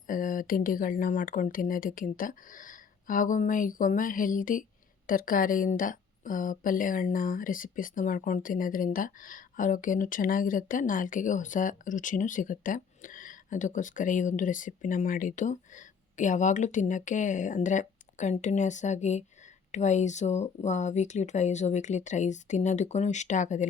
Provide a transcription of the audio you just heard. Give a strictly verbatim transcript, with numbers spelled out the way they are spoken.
ತಿಂಡಿಗಳನ್ನ ಮಾಡ್ಕೊಂಡು ತಿನ್ನೋದಕ್ಕಿಂತ ಆಗೊಮ್ಮೆ ಈಗೊಮ್ಮೆ ಹೆಲ್ದಿ ತರಕಾರಿಯಿಂದ ಪಲ್ಯಗಳನ್ನ, ರೆಸಿಪೀಸ್ನ ಮಾಡ್ಕೊಂಡು ತಿನ್ನೋದ್ರಿಂದ ಆರೋಗ್ಯನೂ ಚೆನ್ನಾಗಿರುತ್ತೆ, ನಾಲಿಗೆಗೆ ಹೊಸ ರುಚಿನೂ ಸಿಗುತ್ತೆ. ಅದಕ್ಕೋಸ್ಕರ ಈ ಒಂದು ರೆಸಿಪಿನ ಮಾಡಿದ್ದು. ಯಾವಾಗಲೂ ತಿನ್ನೋಕ್ಕೆ ಅಂದರೆ ಕಂಟಿನ್ಯೂಸ್ ಆಗಿ ಟ್ವೈಸು, ವೀಕ್ಲಿ ಟ್ವೈಸು, ವೀಕ್ಲಿ ಥ್ರೈಸ್ ತಿನ್ನೋದಕ್ಕೂ ಇಷ್ಟ ಆಗೋದಿಲ್ಲ.